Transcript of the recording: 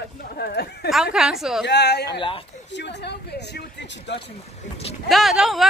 I'm cancelled. Yeah. She will teach you Dutch and English. Don't worry.